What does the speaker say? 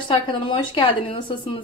Arkadaşlar kanalıma hoş geldiniz. Nasılsınız?